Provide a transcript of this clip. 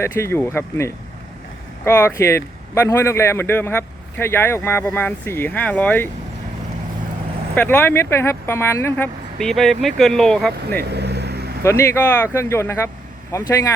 ที่อยู่ครับนี่ ก็เขตบ้านห้วยนกแลเหมือนเดิมครับ แค่ย้ายออกมาประมาณ400-500 800 เมตรไปครับ ประมาณนั้นครับ ตีไปไม่เกินโลครับนี่ ส่วนนี้ก็เครื่องยนต์นะครับพร้อมใช้งาน